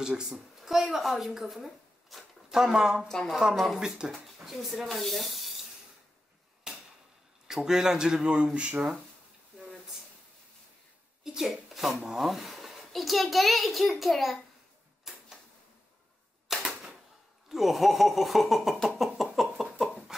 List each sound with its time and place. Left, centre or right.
0.0 s a woman's voice: centre
3.5 s speech: centre
3.8 s speech: centre
4.1 s speech: centre
6.7 s a sound: centre
7.4 s speech: centre; by 8.8 s right
11.3 s speech: centre
15.1 s a sound: centre
16.4 s typewriter: centre
17.5 s speech: centre
18.8 s a sound: centre